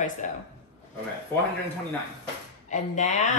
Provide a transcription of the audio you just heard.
Price though. Okay, 429. And now.